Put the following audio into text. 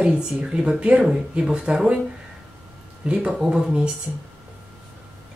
Их либо первый, либо второй, либо оба вместе.